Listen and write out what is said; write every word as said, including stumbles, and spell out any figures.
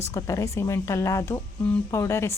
ಬಳಸ್ಕೋತಾರೆ, ಸಿಮೆಂಟಲ್ಲ ಅದು ಪೌಡರ್.